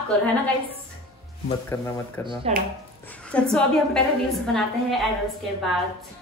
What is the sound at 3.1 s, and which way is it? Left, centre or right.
A woman's voice, centre.